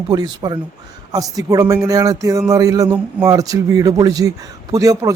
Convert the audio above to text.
Police പറഞ്ഞു. അസ്ഥികൂടം എങ്ങനെയാണ് എത്തിയതെന്നറിയില്ലെന്നും മാർച്ചിൽ വീട് പൊളിച്ച് പുതിയ